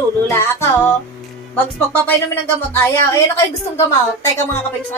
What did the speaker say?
Lula ako. Pagpapainumin ng gamot, ayaw. Ayun na kayo gustong gamot. Teka mga kapig.